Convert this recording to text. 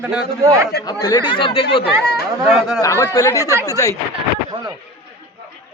প্লেটই সব দেখবো তো, কাগজ প্লেটই দেখতে চাইছি। বলো।